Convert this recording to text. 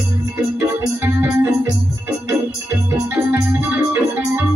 (no speech)